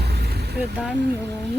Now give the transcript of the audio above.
Böyle dar mı?